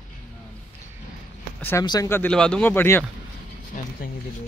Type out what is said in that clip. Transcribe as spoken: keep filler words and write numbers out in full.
Samsung का दिलवा दूंगा बढ़िया। सैमसंग ही दिलवा।